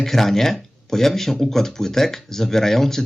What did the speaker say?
Ekranie pojawi się układ płytek zawierający.